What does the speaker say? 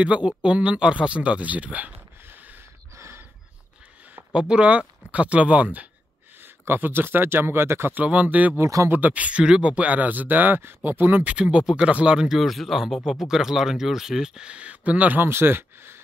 Zirvə onun arxasındadır zirvə. Bax bura katlavandır. Qapıcıqda Gəmiqayada katlavandır. Vulkan burada püskürür, bax bu ərazidə. Bax bunun bütün bax bu qıraqlarını görürsünüz. Aha, bax bu qıraqlarını görürsünüz. Bunlar hamısı.